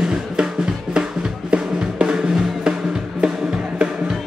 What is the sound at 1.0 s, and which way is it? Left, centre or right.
Music, centre.